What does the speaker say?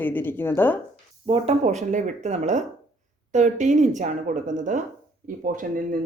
ചെയ്തിരിക്കുന്നത്. Bottom പോർഷനിലെ width നമ്മൾ 13 ഇഞ്ചാണ് കൊടുക്കുന്നത്. ഈ പോർഷനിൽ.